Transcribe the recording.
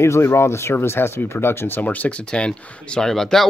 Majorly wrong. The service has to be production somewhere. 6 of 10. Sorry about that.